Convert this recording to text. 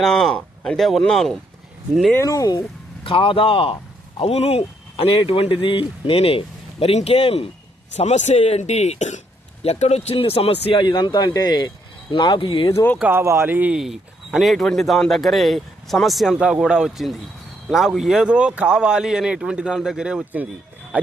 అంటే ఉన్నాను. నేను కాదా? అవును అనేటువంటిది నేనే. మరి ఇంకేం సమస్య ఏంటి? ఎక్కడొచ్చింది సమస్య ఇదంతా అంటే, నాకు ఏదో కావాలి అనేటువంటి దాని దగ్గరే సమస్య అంతా కూడా వచ్చింది. నాకు ఏదో కావాలి అనేటువంటి దాని దగ్గరే వచ్చింది.